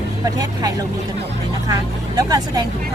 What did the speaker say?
ประเทศไทยเรามีกันหมดเลยนะคะ แล้วการแสดงถึง